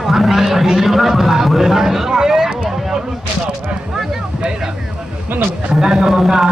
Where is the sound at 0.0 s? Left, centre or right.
Centre.